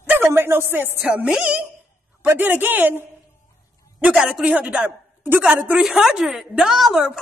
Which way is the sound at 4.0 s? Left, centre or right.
Centre.